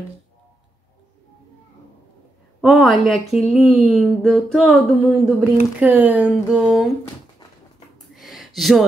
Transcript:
Olha que lindo, todo mundo brincando.